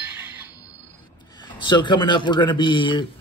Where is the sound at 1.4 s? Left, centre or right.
Centre.